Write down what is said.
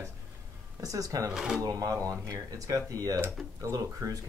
This is kind of a cool little model on here. It's got the little cruise